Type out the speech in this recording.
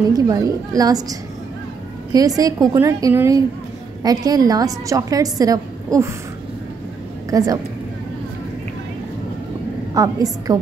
की बारी। लास्ट फिर से कोकोनट इन्होंने ऐड किया है, last chocolate syrup. उफ गजब। अब इसको।